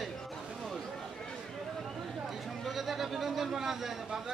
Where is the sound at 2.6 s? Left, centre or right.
Centre.